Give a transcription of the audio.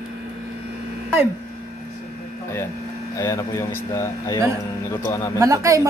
Ayan. Ayan na po yung isda. Ayan yung nilutuan namin. Malaki.